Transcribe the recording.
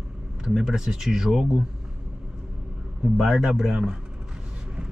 Também para assistir jogo. O Bar da Brahma.